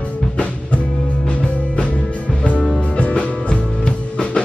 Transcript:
(no speech)